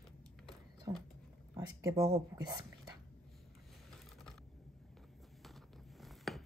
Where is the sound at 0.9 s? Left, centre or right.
Centre.